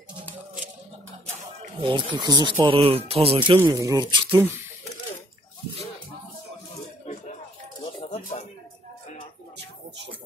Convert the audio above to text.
Арткы кузовдары таза экен, мен көрүп чыктым.